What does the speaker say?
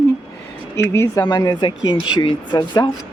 І віза в мене закінчується завтра.